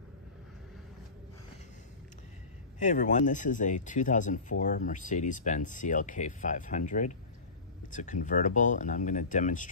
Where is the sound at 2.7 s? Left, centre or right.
Left.